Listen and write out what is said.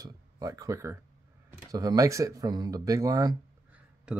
Like quicker. So if it makes it from the big line to the